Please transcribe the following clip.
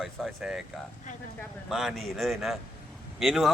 ซอยแซกะ มานี่เลยนะ เมนู